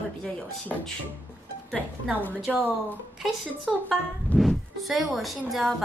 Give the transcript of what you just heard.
会比较有兴趣。对，那我们就开始做吧。所以我现在要把。